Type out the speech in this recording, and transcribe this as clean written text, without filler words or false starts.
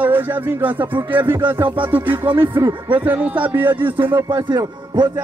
Hoje é vingança, porque vingança é um prato que come frio. Você não sabia disso, meu parceiro. Você